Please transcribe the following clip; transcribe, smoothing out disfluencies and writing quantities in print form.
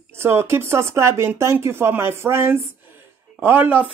So keep subscribing. Thank you for my friends. All of